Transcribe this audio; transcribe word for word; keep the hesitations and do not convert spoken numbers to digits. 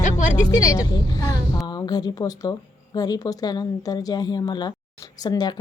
वर दिसते ना आहे अ, घरी पोचलो. घरी पोचल्यानंतर जे आहे आम्हाला संध्याकाळ.